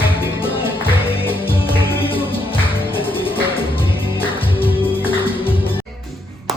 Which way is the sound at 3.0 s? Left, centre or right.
Left.